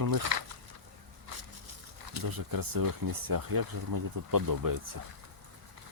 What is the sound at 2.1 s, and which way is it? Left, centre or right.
Speech, right.